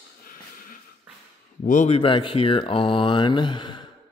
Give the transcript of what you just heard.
We'll be back here on